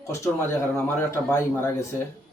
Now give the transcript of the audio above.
কষ্টর মাঝে, কারণ আমারও একটা ভাই মারা গেছে।